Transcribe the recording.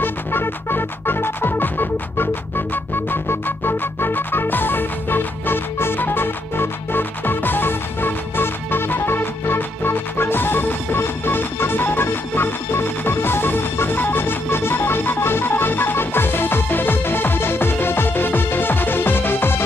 (no speech)